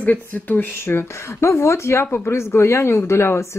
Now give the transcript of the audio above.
Цветущую. Ну вот, я побрызгала, я не удаляла.